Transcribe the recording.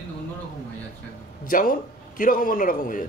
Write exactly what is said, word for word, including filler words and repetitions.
অন্যরকম হয়ে যাচ্ছে একদম। যেমন কীরকম অন্যরকম হয়ে যাচ্ছে?